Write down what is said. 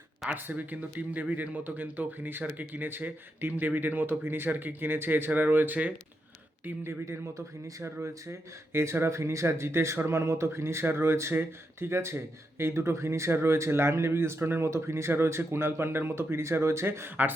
RCB কিন্তু team ডেভিডের মতো কিন্তু ফিনিশারকে কিনেছে, টিম ডেভিডের মতো ফিনিশারকে কিনেছে। এছাড়া রয়েছে টিম ডেভিডের মতো ফিনিশার রয়েছে, এছাড়া ফিনিশার জিতেশ শর্মার মতো ফিনিশার রয়েছে, ঠিক আছে? এই দুটো ফিনিশার রয়েছে, লাইম লিভিংস্টোনের মতো ফিনিশার রয়েছে, কুনাল পান্ডার মতো ফিনিশার রয়েছে। আর।